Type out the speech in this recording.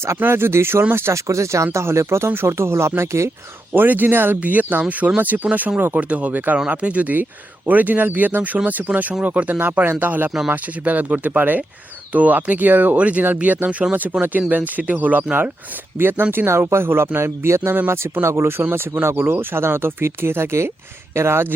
আপনারা যদি শোল মাছ চাষ করতে চান তাহলে প্রথম শর্ত হলো আপনাকে অরিজিনাল ভিয়েতনাম শোল মাছের পোনা সংগ্রহ করতে হবে। কারণ আপনি যদি অরিজিনাল ভিয়েতনাম শোল মাছের পোনা সংগ্রহ করতে না পারেন তাহলে আপনার মাছ চাষে ব্যাঘাত করতে পারে। তো আপনি কীভাবে অরিজিনাল ভিয়েতনাম শোল মাছের পোনা চিনবেন সেটি হলো আপনার ভিয়েতনাম চেনার উপায় হলো আপনার ভিয়েতনামের মাছের পোনাগুলো, শোল মাছের পোনাগুলো সাধারণত ফিট খেয়ে থাকে এরা।